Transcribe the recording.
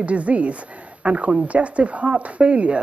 Disease and congestive heart failure.